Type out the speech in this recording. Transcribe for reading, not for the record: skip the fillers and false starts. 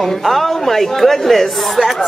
Oh my goodness, that's